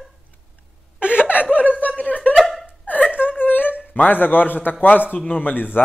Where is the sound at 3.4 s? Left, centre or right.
Left.